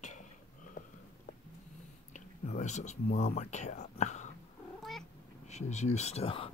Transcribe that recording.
Now this is Mama Cat. She's used to